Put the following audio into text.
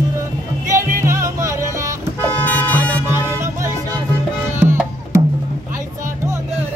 देवीनं मारला आणि मारला महिषासुर. आईचा डोंगर.